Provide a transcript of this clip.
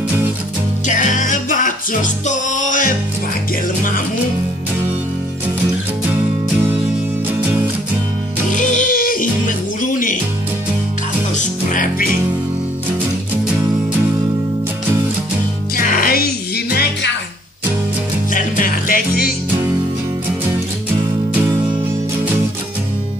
Και μπάτσος στο επάγγελμά μου. Είμαι γουρούνι καθώς πρέπει. Και η γυναίκα δεν με αντέχει.